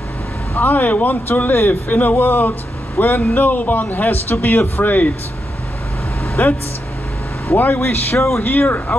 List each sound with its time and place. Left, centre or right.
0.6 s speech: left
6.4 s a man's voice: left
8.2 s speech: left
8.5 s speech: left